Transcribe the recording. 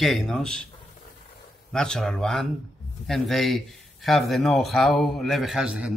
Volcanoes, natural one, and they have the know-how. Levi has the